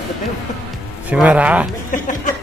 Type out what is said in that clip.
Si merah.